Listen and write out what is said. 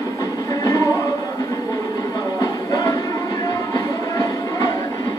Tenho outra me poder falar.